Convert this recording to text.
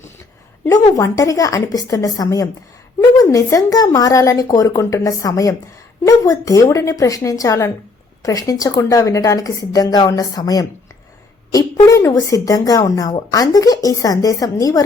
నువ్వు ఒంటరిగా అనిపిస్తున్న సమయం, నువ్వు నిజంగా మారాలని కోరుకుంటున్న సమయం, నువ్వు దేవుడిని ప్రశ్నించకుండా వినడానికి సిద్ధంగా ఉన్న సమయం. ఇప్పుడే నువ్వు సిద్ధంగా ఉన్నావు. అందుకే ఈ సందేశం నీ వరకు.